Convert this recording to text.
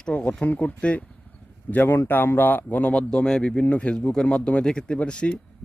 গঠন করতে, যেমনটা আমরা গণমাধ্যমে বিভিন্ন ফেসবুকের মাধ্যমে দেখতে পারছি।